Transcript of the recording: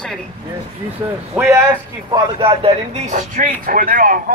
City. Yes, Jesus. We ask you, Father God, that in these streets where there are